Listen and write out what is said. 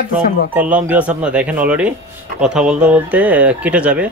করলাম ভিউয়ার্স, আপনারা দেখেন অলরেডি কথা বলতে বলতে কেটে যাবে।